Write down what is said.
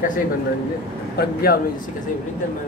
Kasi man, pag yaon mo si kasi, hindi man.